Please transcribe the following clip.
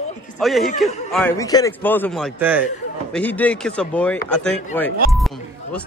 Oh yeah, he kissed. All right, we can't expose him like that. But he did kiss a boy, I think. Wait. What's